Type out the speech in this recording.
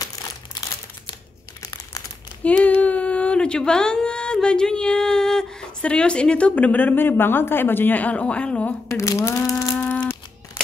Yuh, lucu banget bajunya. Serius, ini tuh bener-bener mirip banget kayak bajunya LOL loh. Dua.